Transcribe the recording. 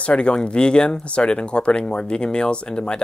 Started going vegan, started incorporating more vegan meals into my